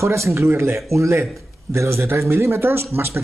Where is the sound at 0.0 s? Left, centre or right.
Right.